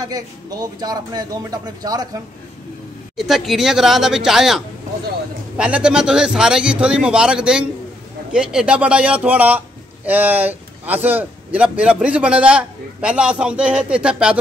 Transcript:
कि दो विचार अपने, 2 मिनट अपने विचार रक्खन। इत्थै कीड़ियां ग्रां दे बिच आए आं। पैह्लें ते में तुसें सारें गी इत्थूं दी मुबारक देंग कि एड्डा बड्डा जेह्ड़ा थुआढ़ा, जेह्ड़ा मेरा ब्रिज बने दा ऐ। पैह्लें अस औंदे हे ते इत्थै पैदल।